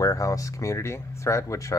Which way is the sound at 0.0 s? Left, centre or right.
Left.